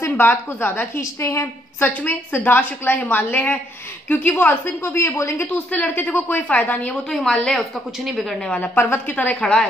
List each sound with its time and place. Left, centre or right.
0.0 s a woman's voice: left
1.2 s a woman's voice: left
1.8 s a woman's voice: left
5.4 s a woman's voice: left
7.1 s a woman's voice: centre
8.7 s a woman's voice: left; by 9.7 s centre